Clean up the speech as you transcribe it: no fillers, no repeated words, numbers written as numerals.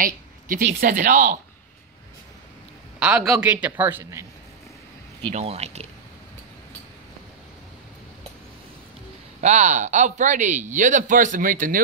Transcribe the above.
Hey, your teeth says it all. I'll go get the person then. If you don't like it. Ah, oh, Freddy, you're the first to meet the new